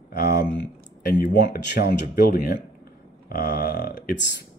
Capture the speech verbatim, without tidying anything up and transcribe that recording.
um, and you want a challenge of building it, uh, it's